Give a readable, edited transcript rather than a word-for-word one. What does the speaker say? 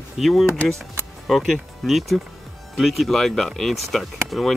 You will just, okay, need to click it like that and it's stuck. And when